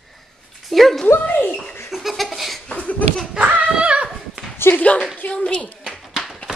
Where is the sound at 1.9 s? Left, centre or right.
Centre.